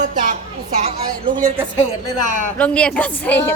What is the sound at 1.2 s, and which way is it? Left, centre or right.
Speech, centre.